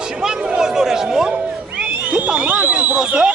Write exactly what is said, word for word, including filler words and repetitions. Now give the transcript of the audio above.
Шиман боз дореш мо? Тупа манген просто.